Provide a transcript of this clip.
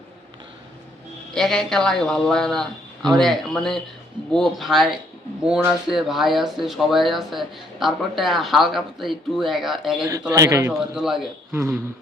একা একা লাগে, ভালো লাগে না। আবার মানে ভাই বোন আছে, ভাই আছে, সবাই আছে, তারপরটা হালকা পাতলা একটু একা একাকিত্ব লাগে না, সবার তো লাগে। হুম হুম।